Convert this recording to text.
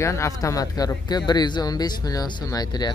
Avtomat korobka 115 million so'm aytilyapti.